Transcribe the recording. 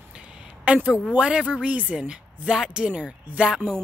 And for whatever reason, that dinner, that moment,